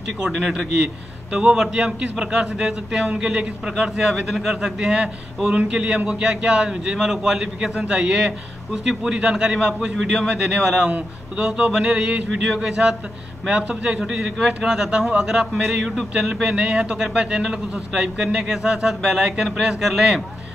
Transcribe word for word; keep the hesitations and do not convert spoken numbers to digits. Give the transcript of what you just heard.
Coordinator की। तो वो भर्ती हम किस प्रकार से देख सकते हैं, उनके लिए किस प्रकार से आवेदन कर सकते हैं और उनके लिए हमको क्या क्या जैसे मान लो क्वालिफिकेशन चाहिए, उसकी पूरी जानकारी मैं आपको इस वीडियो में देने वाला हूं। तो दोस्तों बने रहिए इस वीडियो के साथ। मैं आप सबसे एक छोटी सी रिक्वेस्ट करना चाहता हूं, अगर आप मेरे यूट्यूब चैनल पर नए हैं तो कृपया चैनल को सब्सक्राइब करने के साथ साथ bell icon press कर लें।